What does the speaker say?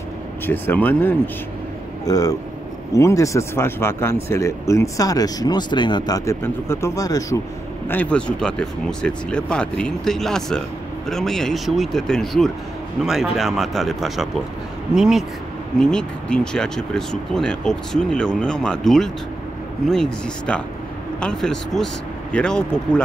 Ce să mănânci, unde să-ți faci vacanțele în țară și nu în străinătate, pentru că, tovarășul, n-ai văzut toate frumusețile patriei, întâi lasă, rămâi aici și uită-te în jur, nu mai vrea matale pașaport. Nimic, nimic din ceea ce presupune opțiunile unui om adult nu exista. Altfel spus, era o populație.